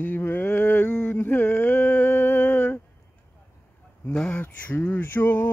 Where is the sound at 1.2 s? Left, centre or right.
Left.